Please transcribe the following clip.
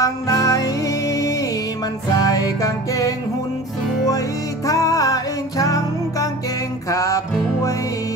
งไหนมันใส่กางเกงหุ่นสวยถ้าเองชังกางเกงขาป่วย